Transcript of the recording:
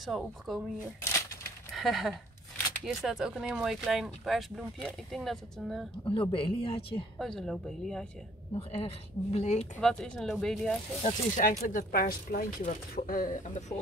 Is al opgekomen hier. Hier staat ook een heel mooi klein paars bloempje. Ik denk dat het een lobeliaatje. Oh, het is een lobeliaatje. Nog erg bleek. Wat is een lobeliaatje? Dat is eigenlijk dat paars plantje wat aan de